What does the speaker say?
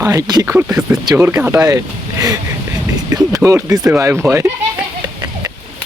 ভাই কি করতেছে, জোর কাটায় দৌড় দিছে ভাই ভয়।